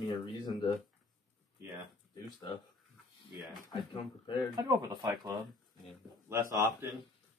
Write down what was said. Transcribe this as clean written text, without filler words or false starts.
Me a reason to do stuff. Yeah. I'd come prepared. I'd go for the Fight Club. Yeah. Less often.